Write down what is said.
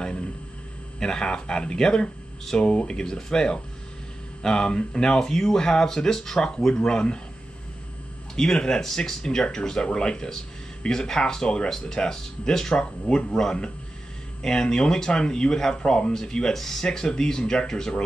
9.5 added together, so it gives it a fail. Now if you have, so this truck would run, even if it had 6 injectors that were like this, because it passed all the rest of the tests, this truck would run. And the only time that you would have problems if you had 6 of these injectors that were